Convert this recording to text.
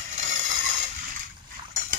(no speech)